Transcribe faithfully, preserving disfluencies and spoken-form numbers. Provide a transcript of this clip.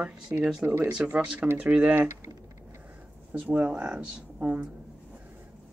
You see those little bits of rust coming through there, as well as on.